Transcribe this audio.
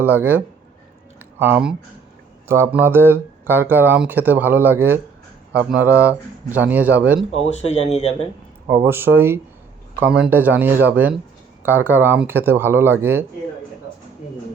লাগে আম। তো আপনাদের কার কার আম খেতে ভালো লাগে আপনারা জানিয়ে যাবেন। অবশ্যই জানিয়ে যাবেন। অবশ্যই কমেন্টে জানিয়ে যাবেন কার কার আম খেতে ভালো লাগে।